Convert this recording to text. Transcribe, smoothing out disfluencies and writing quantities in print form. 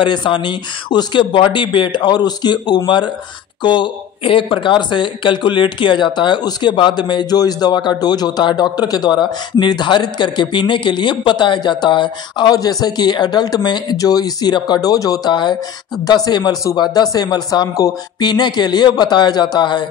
परेशानी, उसके body weight और उसकी उम्र को एक प्रकार से कैलकुलेट किया जाता है। उसके बाद में जो इस दवा का डोज होता है डॉक्टर के द्वारा निर्धारित करके पीने के लिए बताया जाता है। और जैसे कि एडल्ट में जो इस सिरप का डोज होता है 10 ml सुबह, 10 ml शाम को पीने के लिए बताया जाता है।